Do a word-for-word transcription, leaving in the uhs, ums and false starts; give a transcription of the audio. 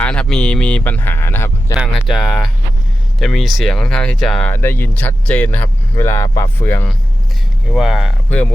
นะครับมีมีปัญหานะครับจะนั่งจะจะมีเสียงค่อนข้างที่จะได้ยินชัดเจนนะครับ เวลาปรับเฟือง หรือว่าเพิ่ม